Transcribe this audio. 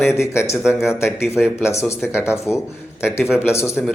అనేది ఖచ్చితంగా 35+ వస్తే cut off 35+ వస్తే మీరు.